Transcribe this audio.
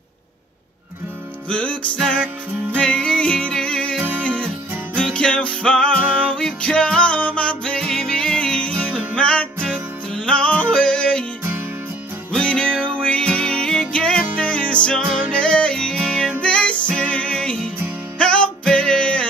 Looks like we made it. Look how far we've come, my baby. We might took the long way. We knew we'd get there someday. And they say how bad.